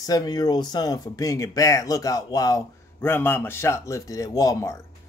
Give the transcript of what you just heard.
7-year-old son for being a bad lookout while grandmama shoplifted at Walmart.